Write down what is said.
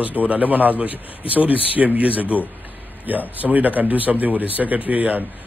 Know that Lemon has no shame. He sold his shame years ago. Yeah, somebody that can do something with his secretary and.